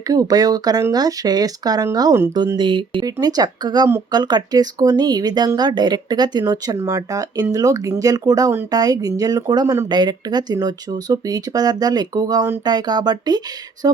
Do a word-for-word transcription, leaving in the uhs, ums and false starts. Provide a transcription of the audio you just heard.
ఉపయోగకరంగా, శ్రేయస్కరంగా ఉంటుంది. వీటిని చక్కగా ముక్కలు కట్ చేసుకొని ఈ విధంగా డైరెక్ట్గా తినొచ్చు అనమాట. ఇందులో గింజలు కూడా ఉంటాయి. గింజలు కూడా మనం డైరెక్ట్గా తినొచ్చు. సో పీచు పదార్థాలు ఎక్కువగా ఉంటాయి కాబట్టి సో.